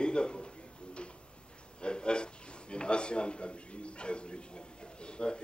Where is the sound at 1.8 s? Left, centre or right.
Left.